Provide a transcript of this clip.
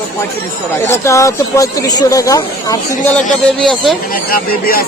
3500 টাকা। এটা চাওয়া হচ্ছে 3500 টাকা। আর সিঙ্গেল একটা বেবি আছে। এখানে একটা বেবি।